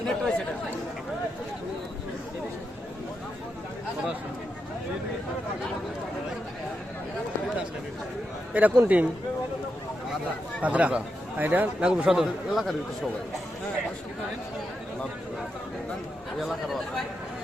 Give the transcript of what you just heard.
এটা কোন টিম? ভাদ্রা। আর এটা নাগরপুর সদর। এলাকার তো সবাই এলাকার।